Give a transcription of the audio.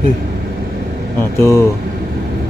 Ha, tu.